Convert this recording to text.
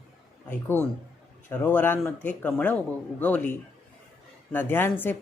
ऐकून सरोवरांमध्ये कमळं उगवली, नद्यांचे.